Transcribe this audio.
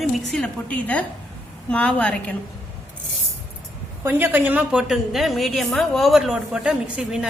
மிக்சியில் போட்டு இதை மாவு அரைக்கணும். கொஞ்சம் கொஞ்சமாக போட்டுங்க, மீடியமாக. ஓவர்லோடு போட்டால் மிக்சி வீணாக.